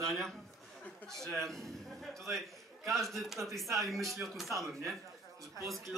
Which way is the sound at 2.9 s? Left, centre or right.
Centre.